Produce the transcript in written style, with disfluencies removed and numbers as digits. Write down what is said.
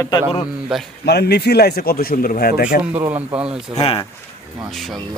একটা গরুর মানে নিফিল আইছে কত সুন্দর ভাইয়া, দেখেন। সুন্দর ওলান পালান হয়েছে। হ্যাঁ। মাশাআল্লাহ।